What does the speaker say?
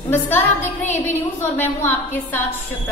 नमस्कार, आप देख रहे हैं एबी न्यूज और मैं हूं आपके साथ शिप्रा।